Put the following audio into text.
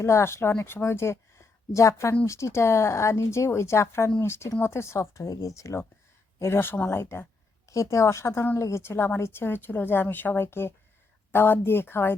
আসলে অনেক সময় যে জাফরান মিষ্টিটা আনি, যে ওই জাফরান মিষ্টির মতো সফট হয়ে গিয়েছিল এই রসমালাইটা। খেতে অসাধারণ লেগেছিলো। আমার ইচ্ছে হয়েছিল যে আমি সবাইকে দাওয়াত দিয়ে খাওয়াই।